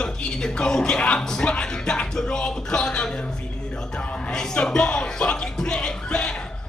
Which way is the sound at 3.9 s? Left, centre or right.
Centre.